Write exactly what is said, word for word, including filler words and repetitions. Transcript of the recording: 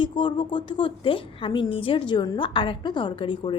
কী করবো করতে করতে আমি নিজের জন্য আর একটা তরকারি করে।